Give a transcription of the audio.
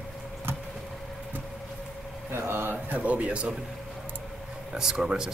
Have OBS open. That scoreboard is.